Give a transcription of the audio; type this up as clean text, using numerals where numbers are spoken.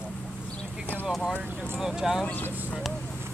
You kick it a little harder, give him a little challenge.